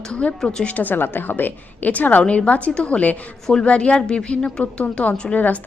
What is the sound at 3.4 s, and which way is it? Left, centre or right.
A woman's voice, centre.